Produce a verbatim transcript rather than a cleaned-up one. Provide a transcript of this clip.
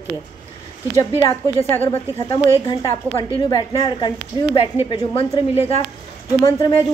कि जब भी रात को जैसे अगरबत्ती ख़त्म हो, एक घंटा आपको कंटिन्यू बैठना है और कंटिन्यू बैठने पे जो मंत्र मिलेगा, जो मंत्र मैं।